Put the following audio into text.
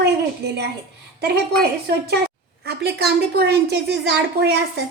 पोहे घेतलेले आहेत. तर हे पोहे स्वच्छ, आपले कांदे पोह्यांचे जे जाड पोहे असतात.